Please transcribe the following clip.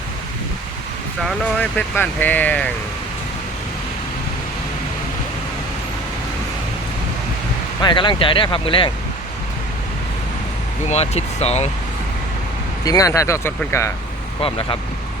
สาวน้อยเพชรบ้านแพง ไม่กำลังใจได้ครับมือแรง อยู่หมอชิด2ทีมงานถ่ายทอดสดเพิ่นกะพร้อมนะครับ